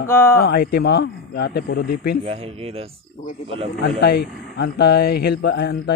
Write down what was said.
Ang item ah. Ate puro defense. Gahi kay das. Bola. Anti help, anti.